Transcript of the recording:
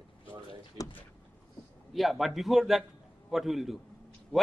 Yeah, but before that, what we will do?